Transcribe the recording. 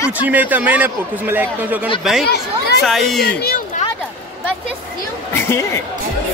O time aí também, né, pô? Que os moleques estão jogando bem. Sair. Nada, vai ser 5.